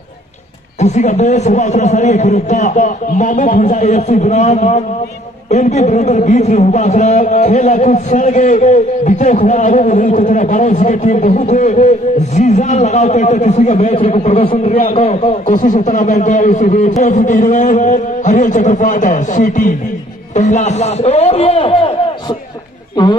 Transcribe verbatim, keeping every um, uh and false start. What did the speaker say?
किसी का बेस हुआ सारी विरुद्ध मामू भंजा एएफसी बनाम एनबी ब्रदर बीच में हुआ खेला कुछ सड़ गए बीते खुला आगो को को तरह बारह की टीम बहुत जीजान लगाव करते किसी का मैच को प्रदर्शन रिया को कोशिश उतना मैं तो इस बीच हरियल चक्रपात सिटी पहला और ये।